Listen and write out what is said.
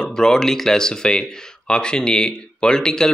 Broadly classified. Option A, political.